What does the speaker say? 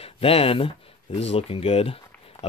Then, this is looking good. A